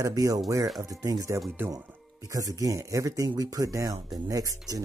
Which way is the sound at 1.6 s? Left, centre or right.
Right.